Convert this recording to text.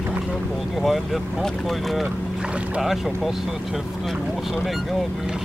Så må du ha en lett båt, for det er såpass tøft å ro så lenge, og du.